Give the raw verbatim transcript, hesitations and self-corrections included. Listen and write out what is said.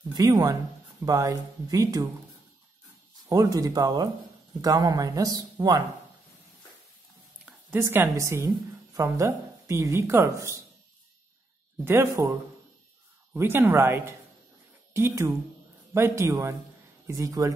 V one by V two whole to the power gamma minus one. This can be seen from the P V curves. Therefore, we can write T two by T one is equal